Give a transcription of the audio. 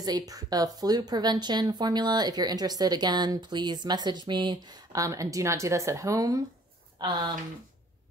A flu prevention formula. If you're interested, again, please message me, and do not do this at home.